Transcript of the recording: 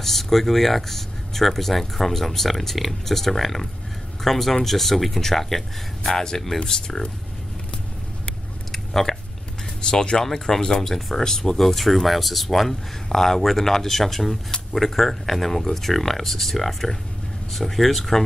Squiggly X to represent chromosome 17, just a random chromosome, just so we can track it as it moves through. Okay, so I'll draw my chromosomes in first. We'll go through meiosis 1, where the nondisjunction would occur, and then we'll go through meiosis 2 after. So here's chromosome